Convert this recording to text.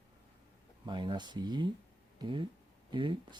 마이너스 2, 1, 1,